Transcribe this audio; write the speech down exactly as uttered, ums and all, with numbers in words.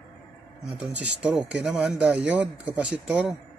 Mga transistor, okay naman. Diode, capacitor.